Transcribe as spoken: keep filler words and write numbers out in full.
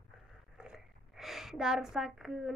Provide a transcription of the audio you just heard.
Dar o să fac.